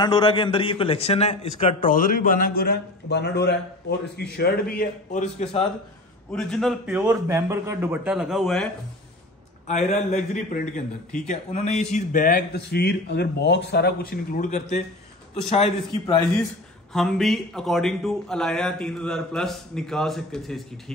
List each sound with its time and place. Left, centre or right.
0.0 s a man's voice: centre
6.3 s a man's voice: centre
9.7 s a man's voice: left
16.9 s a man's voice: centre